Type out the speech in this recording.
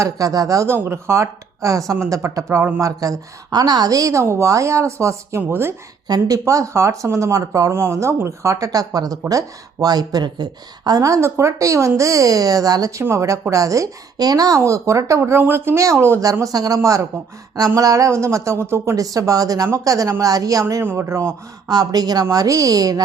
இருக்காது. அதாவது அவங்களுக்கு ஹார்ட் சம்மந்தப்பட்ட ப்ராப்ளமாக இருக்காது. ஆனால் அதே இது அவங்க வாயால் சுவாசிக்கும் போது கண்டிப்பாக ஹார்ட் சம்மந்தமான ப்ராப்ளமாக வந்து அவங்களுக்கு ஹார்ட் அட்டாக் வர்றது கூட வாய்ப்பு இருக்குது. அதனால் இந்த குறட்டை வந்து அதை அலட்சியமாக விடக்கூடாது. ஏன்னா அவங்க குறட்டை விடுறவங்களுக்குமே அவ்வளோ ஒரு தர்ம சங்கடமாக இருக்கும். நம்மளால் வந்து மற்றவங்க தூக்கம் டிஸ்டர்ப் ஆகுது, நமக்கு அதை நம்ம அறியாமலே நம்ம விடுறோம் அப்படிங்கிற மாதிரி.